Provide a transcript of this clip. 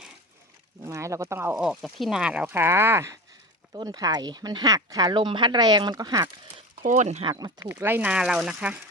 กิ่งไม้เราก็ต้องเอาออกจากที่นาเราค่ะ ต้นไผ่มันหักค่ะ ลมพัดแรงมันก็หักโค่นหักมาถูกไร่นาเรานะคะ